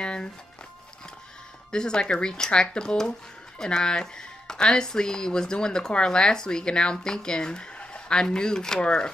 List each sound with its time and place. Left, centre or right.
0.0 s music: centre
1.7 s speech: centre